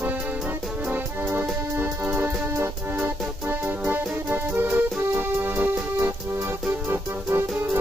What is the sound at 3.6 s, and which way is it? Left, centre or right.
Music, right.